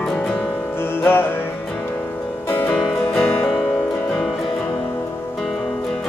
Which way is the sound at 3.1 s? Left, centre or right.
Left.